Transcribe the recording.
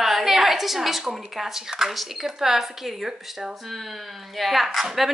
Nee, maar het is een miscommunicatie geweest. Ik heb verkeerde jurk besteld. Ja, we hebben